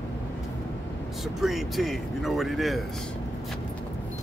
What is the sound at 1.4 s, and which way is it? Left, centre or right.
Speech, centre.